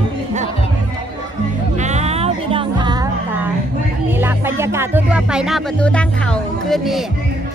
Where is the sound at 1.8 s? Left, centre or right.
Right.